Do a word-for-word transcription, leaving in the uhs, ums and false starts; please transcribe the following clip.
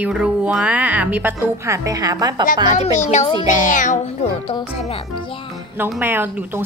รั้วอ่ะมีประตูผ่านไปหาบ้านป๊าป๊าที่เป็นพื้นสีแดง อยู่ตรงสนามหญ้า น้องแมวอยู่ตรง